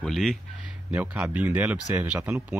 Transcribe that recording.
Escolher, né, o cabinho dela, observe, já está no ponto.